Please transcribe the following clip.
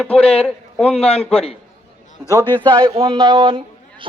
মিরপুরের উন্নয়ন করি। যদি চাই উন্নয়ন।